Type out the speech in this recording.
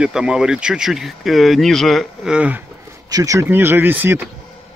Там, говорит, чуть-чуть ниже висит.